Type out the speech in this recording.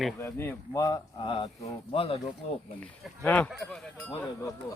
แบบนี้ว่าตัวมรดกโลกมัน อ้าว มรดกโลก